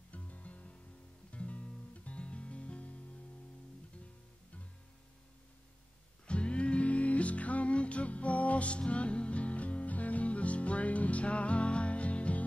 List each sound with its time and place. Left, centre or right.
0.1 s music: left
6.2 s music: left